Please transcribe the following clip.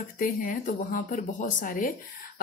रखते हैं तो वहां पर बहुत सारे